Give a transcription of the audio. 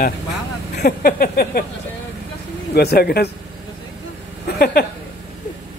Banget. Gak usah gas.